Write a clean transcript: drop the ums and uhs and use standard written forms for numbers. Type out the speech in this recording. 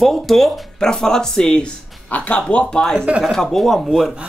Voltou pra falar de vocês. Acabou a paz, aqui acabou o amor.